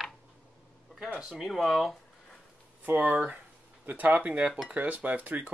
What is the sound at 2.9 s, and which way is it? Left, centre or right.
Speech, right.